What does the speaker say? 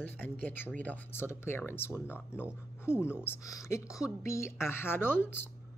And get rid of so the parents will not know. Who knows? It could be a adult.